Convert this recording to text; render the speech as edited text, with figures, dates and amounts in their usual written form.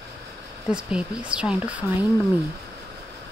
This baby is trying to find me.